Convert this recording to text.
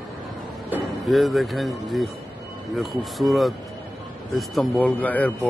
ये देखें जी, ये खूबसूरत इस्तांबुल का एयरपोर्ट।